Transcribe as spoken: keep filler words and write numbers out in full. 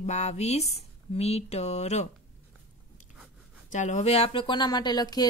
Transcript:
બાવીસ મીટર. ચાલો, હવે આપણે કોના માટે લખીએ?